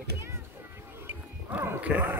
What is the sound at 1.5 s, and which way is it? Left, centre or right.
Speech, right.